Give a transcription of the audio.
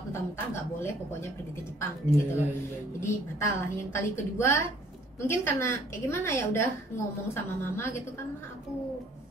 Mentah-mentah nggak boleh pokoknya pergi ke Jepang gitu. Iya. Jadi batal lah. Yang kali kedua mungkin karena kayak gimana ya, udah ngomong sama mama gitu kan, "Ma, aku